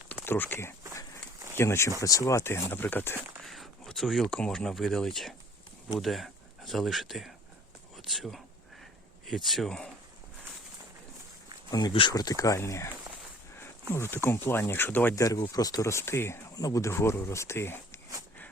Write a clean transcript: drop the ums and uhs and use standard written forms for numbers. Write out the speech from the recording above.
Тут трошки є над чим працювати. Наприклад, оцю гілку можна видалити, буде залишити оцю і цю. Вони більш вертикальні. Ну, в такому плані, якщо давати дереву просто рости, воно буде вгору рости.